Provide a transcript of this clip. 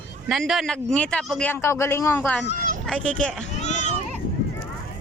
Nandun, nagngita pag iyang kaugalingon kuan. Ay, Kiki.